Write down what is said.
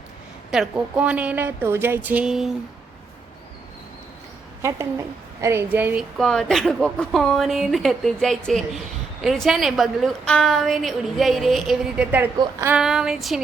તડકો કોને લેતો જાય છે? હે તન્મય? અરે જૈવિક, તડકો કોને લેતો જાય છે? એવું છે ને, બગલું આવે ને ઉડી જાય રે, એવી રીતે તડકો આવે છે.